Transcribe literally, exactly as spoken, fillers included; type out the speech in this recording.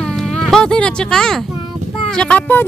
Bao thế là chưa cá. Chưa cá bao.